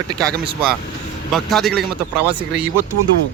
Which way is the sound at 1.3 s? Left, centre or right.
Centre.